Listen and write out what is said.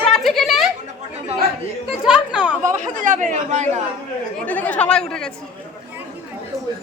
আছে কিনে যাক না, বাবার সাথে যাবে। উঠে থেকে সবাই উঠে গেছে।